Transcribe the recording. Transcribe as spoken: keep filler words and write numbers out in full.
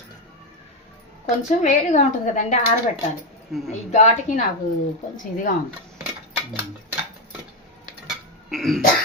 కొంచెం వేడిగా ఉంటుంది కదండి, ఆరబెట్టాలి. ఈ ఘాటుకి నాకు కొంచెం ఇదిగా ఉంది. ఉమ్.